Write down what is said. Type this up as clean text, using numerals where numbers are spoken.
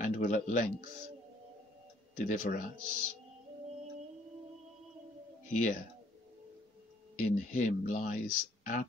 and will at length deliver us. Here, in him lies our